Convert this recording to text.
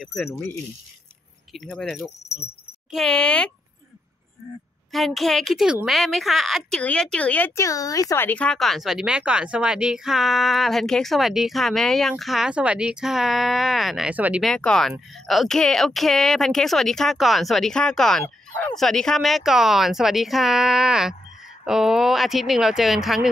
ดี๋ยวเผื่อหนูไม่อิ่ม กินเข้าไปเลยลูก เค้ก แพนเค้กคิดถึงแม่ไหมคะอะจื๋ยอะจื๋ยอะจื๋ยสวัสดีค่ะก่อน สวัสดีแม่ก่อน สวัสดีค่ะ แพนเค้กสวัสดีค่ะ แม่ยังคะสวัสดีค่ะ ไหน สวัสดีแม่ก่อน โอเคโอเคแพนเค้กสวัสดีค่ะก่อน สวัสดีค่ะก่อน สวัสดีค่ะแม่ก่อน สวัสดีค่ะ โอ้อาทิตย์หนึ่งเราเจอกันครั้งหนึ่ง